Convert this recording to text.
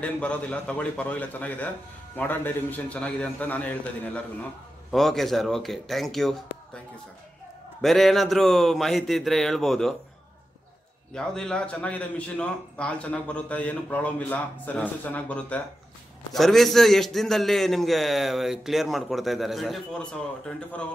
ಏನು ಬರೋದಿಲ್ಲ, ತಗೊಳ್ಳಿ, ಪರವಾಗಿಲ್ಲ, ಚೆನ್ನಾಗಿದೆ. Modern dairy machine ಚೆನ್ನಾಗಿದೆ ಅಂತ ನಾನೇ ಹೇಳ್ತಾ ಇದ್ದೀನಿ ಎಲ್ಲರಿಗೂ. Okay sir, okay, thank you. Thank you sir. ಬೇರೆ ಏನಾದರೂ ಮಾಹಿತಿ ಇದ್ದರೆ ಹೇಳ್ಬೋದು. ಯಾವುದಿಲ್ಲ, ಚೆನ್ನಾಗಿದೆ ಮಿಷಿನು, ಹಾಲು ಚೆನ್ನಾಗಿ ಬರುತ್ತೆ, ಏನು ಪ್ರಾಬ್ಲಮ್ ಇಲ್ಲ, ಸರ್ವಿಸು ಚೆನ್ನಾಗಿ ಬರುತ್ತೆ. ಸರ್ವಿಸ್ ಎಷ್ಟು ದಿನದಲ್ಲಿ ನಿಮಗೆ ಕ್ಲಿಯರ್ ಮಾಡಿಕೊಡ್ತಾ ಇದ್ದಾರೆ sir? 24 hour.